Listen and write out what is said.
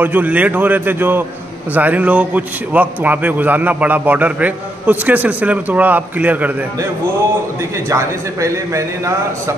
और जो लेट हो रहे थे, जो ज़ायरीन लोगों को कुछ वक्त वहाँ पे गुजारना पड़ा बॉर्डर पे, उसके सिलसिले में थोड़ा आप क्लियर कर दें। नहीं, वो देखिए, जाने से पहले मैंने ना सब।